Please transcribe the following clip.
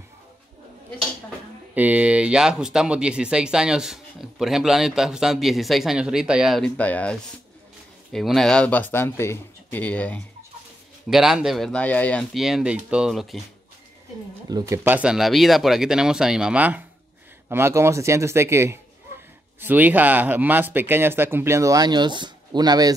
Ya ajustamos 16 años. Por ejemplo, Dani está ajustando 16 años ahorita ya es una edad bastante grande, ¿verdad? Ya entiende y todo lo que pasa en la vida. Por aquí tenemos a mi mamá. Mamá, ¿cómo se siente usted que su hija más pequeña está cumpliendo años una vez?